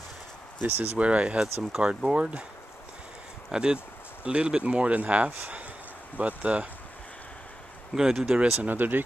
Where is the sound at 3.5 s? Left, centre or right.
Centre.